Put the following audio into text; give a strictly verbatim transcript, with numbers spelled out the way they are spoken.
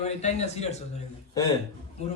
টাইনা সিগারেট। হ্যাঁ।